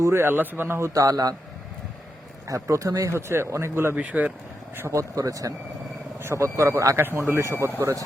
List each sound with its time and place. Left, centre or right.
0.0 s speech: right
0.9 s a man's voice: right
2.5 s speech: right
3.9 s speech: centre
4.9 s speech: right
6.1 s speech: right